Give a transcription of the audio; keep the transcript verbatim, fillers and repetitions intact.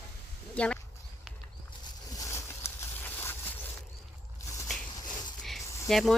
อย่าง ยายม